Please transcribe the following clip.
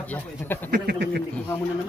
Hindi ko kamo na naman.